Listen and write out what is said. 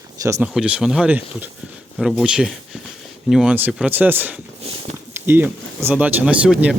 Зараз знаходжусь в ангарі, тут робочі нюанси, процес. І задача на сьогодні.